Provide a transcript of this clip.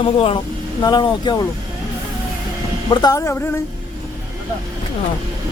നമുക്ക് വേണം, എന്നാലാണ് ഓക്കെ ആവുള്ളൂ. ഇവിടെ താഴെ എവിടെയാണ്? ആ.